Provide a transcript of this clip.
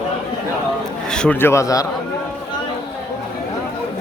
সূর্য বাজার।